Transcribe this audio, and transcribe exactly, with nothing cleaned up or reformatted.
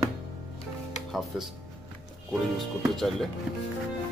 Half face করে use করতে চাইলে।